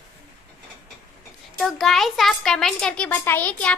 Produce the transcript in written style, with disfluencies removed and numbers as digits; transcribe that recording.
तो गाइस आप कमेंट करके बताइए कि आप।